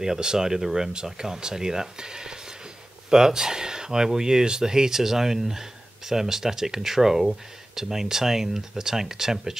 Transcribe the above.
The other side of the room, so I can't tell you that. But I will use the heater's own thermostatic control to maintain the tank temperature.